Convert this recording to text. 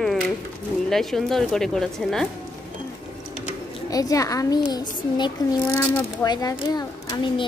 নীলয় সুন্দর করে করেছে না? এই যে আমি স্নেক নিব না, আমার ভয় লাগে, আমি।